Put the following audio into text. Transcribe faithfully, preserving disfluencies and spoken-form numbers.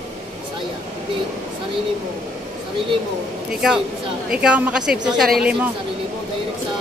Bisaya. Hindi, sarili mo. Sarili mo. Ikaw, Save sa, ikaw ang makasave sa Ikaw yung sarili mo. Makasave sa sarili mo. Direct sa.